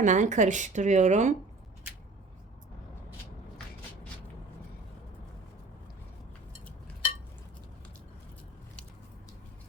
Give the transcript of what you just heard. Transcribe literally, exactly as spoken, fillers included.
Hemen karıştırıyorum.